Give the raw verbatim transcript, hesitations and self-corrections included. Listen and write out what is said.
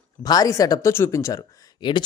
భారీ సెటప్తో చూపించారు. ఎటు.